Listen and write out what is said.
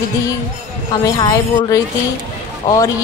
विधि हमें हाय बोल रही थी। और।